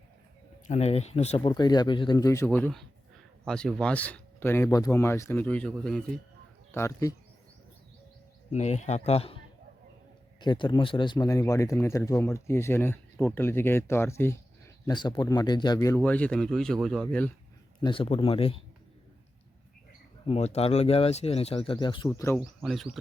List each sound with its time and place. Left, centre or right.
0.7 s speech: left
8.5 s speech: left
10.4 s speech: centre
17.8 s speech: left
20.2 s speech: left
22.4 s speech: centre